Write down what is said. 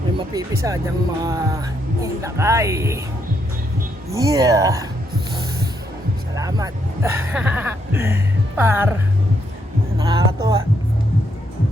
May mapipisa diyang mga inakay. Yeah! Salamat. Par. Nakakatuwa.